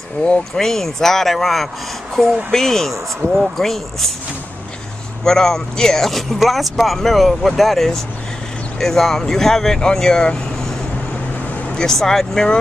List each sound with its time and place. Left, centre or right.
0.6 s speech: centre
2.5 s speech: centre
3.2 s speech: left
3.5 s speech: centre
5.2 s speech: centre
11.7 s speech: centre